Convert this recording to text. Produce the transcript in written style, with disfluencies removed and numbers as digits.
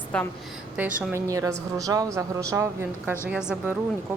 Там той, що мені розгружав, загружав, він каже, я заберу, нікому.